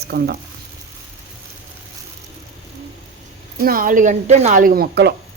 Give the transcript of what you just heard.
వేసుకుందాం. 4 అంటే 4 ముక్కలు.